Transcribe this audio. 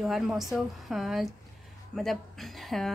त्योहार महोत्सव मतलब।